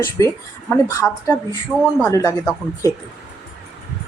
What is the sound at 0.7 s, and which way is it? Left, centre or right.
Speech, centre.